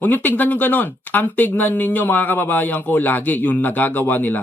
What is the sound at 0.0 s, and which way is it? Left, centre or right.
Speech, left.